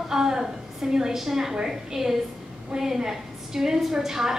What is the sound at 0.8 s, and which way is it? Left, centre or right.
A woman's voice, centre.